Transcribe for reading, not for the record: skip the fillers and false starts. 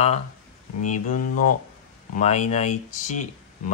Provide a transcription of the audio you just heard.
2分のマイナ1。